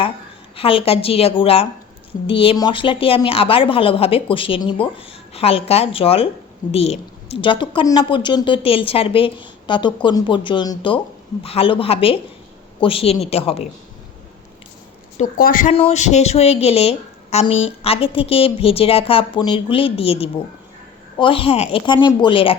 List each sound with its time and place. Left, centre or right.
0.5 s a woman's voice: left
15.2 s a woman's voice: left